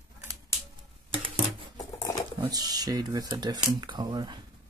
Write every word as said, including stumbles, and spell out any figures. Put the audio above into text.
Let's shade with a different color.